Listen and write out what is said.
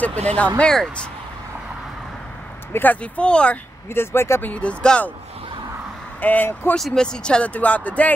And in our marriage. Because before, you just wake up and you just go. And of course you miss each other throughout the day.